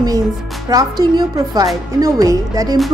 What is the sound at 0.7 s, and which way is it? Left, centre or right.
A woman's voice, centre.